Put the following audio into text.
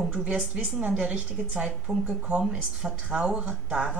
Du wirst wissen, wann der richtige Zeitpunkt gekommen ist. Vertraue darauf.